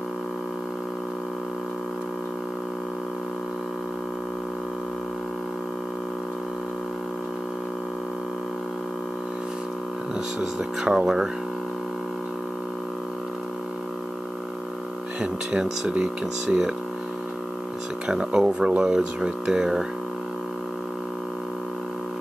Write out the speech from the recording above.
And this is the color intensity. You can see it as it kind of overloads right there.